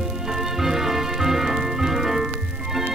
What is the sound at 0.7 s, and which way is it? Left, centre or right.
Music, centre.